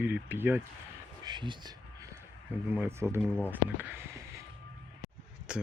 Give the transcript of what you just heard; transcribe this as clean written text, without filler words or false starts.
5, 6. Я думаю, це один власник.